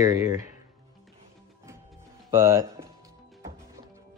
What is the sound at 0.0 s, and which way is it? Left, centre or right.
Speech, centre.